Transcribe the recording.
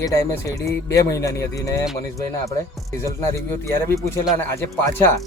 એ ટાઈમે શેરડી 2 મહિનાની હતી ને મનીષભાઈને આપણે રિઝલ્ટના રિવ્યૂ ત્યારે બી પૂછેલા અને આજે પાછા.